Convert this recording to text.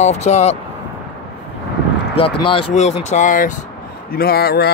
Soft top. Got the nice wheels and tires. You know how it rides.